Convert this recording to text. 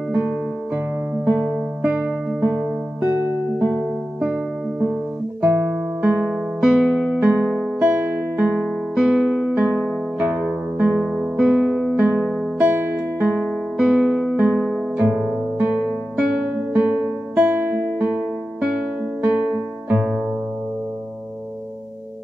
(no speech)